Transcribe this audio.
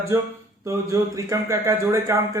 તો જો ત્રિકમ કાકા જોડે કામ.